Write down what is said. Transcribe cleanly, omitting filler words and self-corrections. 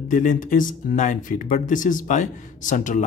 The length is 9 feet, but this is by center line.